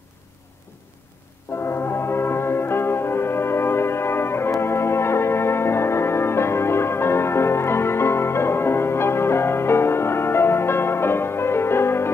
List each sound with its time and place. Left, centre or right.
1.7 s music: left